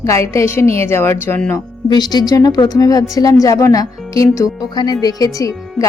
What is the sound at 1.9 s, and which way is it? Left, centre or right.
A woman's voice, left.